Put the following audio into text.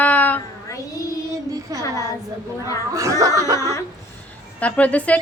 আইন খাড়া জবর আ। তারপরে হইতেছে।